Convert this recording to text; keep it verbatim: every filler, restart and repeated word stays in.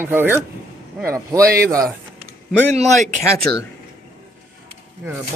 Here. I'm gonna play the Moonlight Catcher. Yeah.